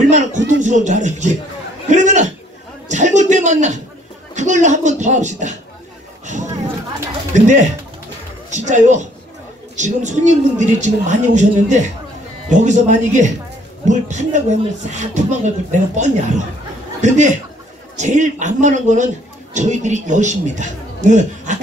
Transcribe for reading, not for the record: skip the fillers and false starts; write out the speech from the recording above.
얼마나 고통스러운지 알아요, 이게. 그러면은 잘못된 만남 그걸로 한 번 더 합시다. 근데 진짜요, 지금 손님분들이 지금 많이 오셨는데 여기서 만약에 뭘 판다고 하면 싹 도망갈 걸 내가 뻔히 알아. 근데 제일 만만한 거는 저희들이 여십니다. 네, 아까.